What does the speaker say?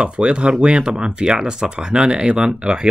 ويظهر وين؟ طبعا في أعلى الصفحة. هنا أيضا راح.